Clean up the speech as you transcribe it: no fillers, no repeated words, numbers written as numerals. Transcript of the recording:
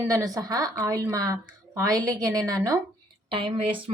ಸಹ ಆಯಿಲಿಗೆ ನಾನು time waste.